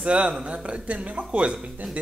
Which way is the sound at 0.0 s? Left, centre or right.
Right.